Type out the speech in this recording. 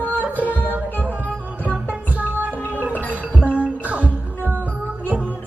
รักแกล้งทำเป็นซน บ้านของน้องยัง